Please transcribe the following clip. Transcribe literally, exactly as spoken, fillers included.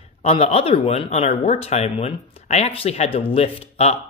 On the other one, on our wartime one, I actually had to lift up.